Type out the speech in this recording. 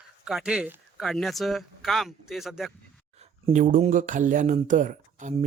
काठे काढण्याचं काम ते सध्या. निवडुंग खाल्ल्यानंतर आम्ही.